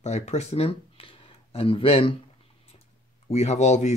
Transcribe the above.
by pressing him. And then we have all these